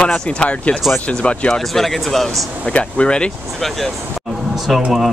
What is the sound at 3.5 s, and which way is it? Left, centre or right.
Speech, centre.